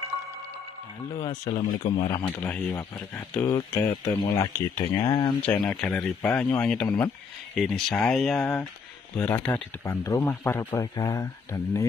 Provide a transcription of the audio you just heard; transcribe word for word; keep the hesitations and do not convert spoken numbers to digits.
Halo, assalamualaikum warahmatullahi wabarakatuh. Ketemu lagi dengan channel Galeri Banyuwangi, teman-teman. Ini saya berada di depan rumah para mereka dan ini.